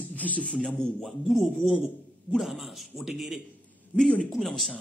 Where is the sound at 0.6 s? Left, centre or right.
Centre.